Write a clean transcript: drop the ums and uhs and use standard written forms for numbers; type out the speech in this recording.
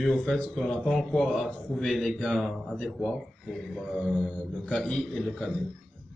Dû au fait qu'on n'a pas encore à trouver les gains adéquats pour le KI et le KD.